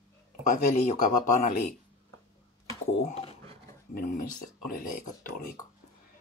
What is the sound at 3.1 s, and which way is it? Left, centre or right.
Speech, left.